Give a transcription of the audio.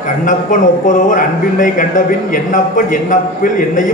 கண்ணப்பன் ஒப்பதோர் அன்பின்மை கண்டபின் என்னப்பன் என்னப்பில் என்னையும்.